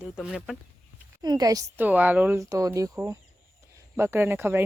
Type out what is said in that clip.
દઉં તમને પણ. ગાઈસ, તો આ રોલ તો દેખો, બકરાને ખવડાવી.